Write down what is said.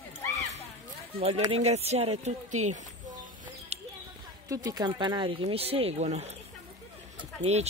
Voglio ringraziare tutti i campanari che mi seguono, amici.